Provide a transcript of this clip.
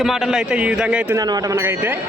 మాటల్లో అయితే ఈ విధంగా అవుతుంది అనమాట మనకైతే.